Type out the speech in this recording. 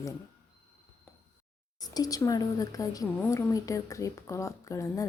Stitch ಮಾಡುವುದಕ್ಕಾಗಿ 3 metre crepe ಕ್ಲಾತ್ಗಳನ್ನು.